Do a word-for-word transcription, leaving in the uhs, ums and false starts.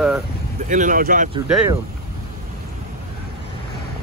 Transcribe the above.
Uh, the In-N-Out drive-through. Damn.